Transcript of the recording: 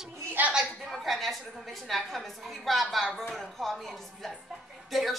He act like the Democrat National Convention not coming, so he ride by road and call me and just be like, there.